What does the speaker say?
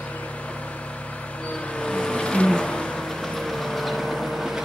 (no speech)